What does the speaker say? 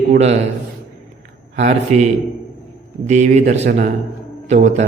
ಕೂಡ ಹಾರಿಸಿ ದೇವಿ ದರ್ಶನ ತಗೋತಾರೆ.